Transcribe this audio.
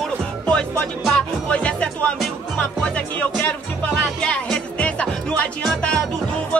Pois pode pá, pois é certo, amigo, com uma coisa que eu quero te falar que é a resistência. Não adianta, Dudu.